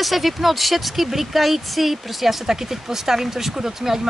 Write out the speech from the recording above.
Se vypnout všecky blikající, prostě já se taky teď postavím trošku do tmy, ať